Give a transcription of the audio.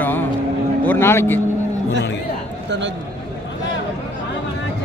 ஒரு நாளைக்கு. ஒரு நாளைக்கு.